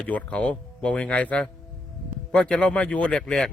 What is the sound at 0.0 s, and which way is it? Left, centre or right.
Speech, centre.